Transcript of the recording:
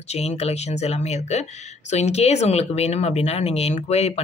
Chain collections எல்லாமே இருக்குது. So in case உங்களுக்கு வேணும் அப்படின்னா நீங்கள் என்கொயரி.